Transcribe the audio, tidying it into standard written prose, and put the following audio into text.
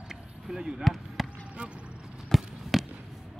ขึ้นแล้วหยุดนะ